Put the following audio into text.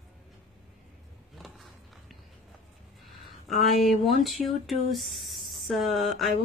I want you to